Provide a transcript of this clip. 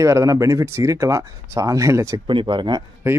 வேறு எதனா பெனிஃபிட்ஸ் இருக்கலாம். ஸோ ஆன்லைனில் செக் பண்ணி பாருங்கள்.